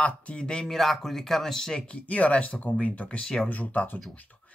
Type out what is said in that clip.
Dei miracoli di Carnesecchi, io resto convinto che sia un risultato giusto.